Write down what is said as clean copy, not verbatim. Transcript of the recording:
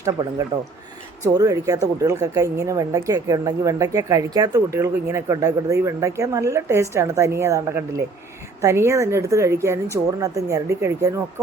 ഇഷ്ടപ്പെടും കേട്ടോ. ചോറ് കഴിക്കാത്ത കുട്ടികൾക്കൊക്കെ ഇങ്ങനെ വെണ്ടയ്ക്കയൊക്കെ ഉണ്ടെങ്കിൽ, വെണ്ടയ്ക്ക കഴിക്കാത്ത കുട്ടികൾക്ക് ഇങ്ങനെയൊക്കെ ഉണ്ടാക്കി കൊടുത്താൽ ഈ വെണ്ടയ്ക്ക നല്ല ടേസ്റ്റാണ്. തനിയെ താണ്ട കണ്ടില്ലേ, തനിയെ തന്നെ എടുത്ത് കഴിക്കാനും ചോറിനകത്ത് ഞെരടി കഴിക്കാനും ഒക്കെ.